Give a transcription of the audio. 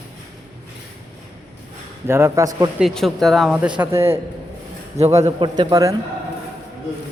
যারা কাজ করতে ইচ্ছুক তারা আমাদের সাথে যোগাযোগ করতে পারেন।